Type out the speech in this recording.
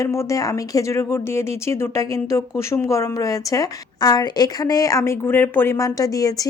এর মধ্যে আমি খেজুরের গুড় দিয়ে দিচ্ছি। দুধটা কিন্তু কুসুম গরম রয়েছে। আর এখানে আমি গুড়ের পরিমাণটা দিয়েছি।